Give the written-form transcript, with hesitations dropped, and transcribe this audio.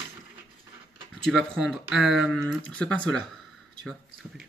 Tu vas prendre ce pinceau-là, tu vois, ce sera plus.